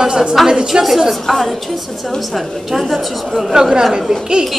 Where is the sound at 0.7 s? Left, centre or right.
Right.